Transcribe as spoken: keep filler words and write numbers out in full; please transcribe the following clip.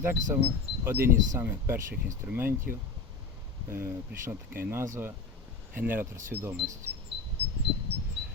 Так само один із самих перших інструментів, е, прийшла така назва генератор свідомості.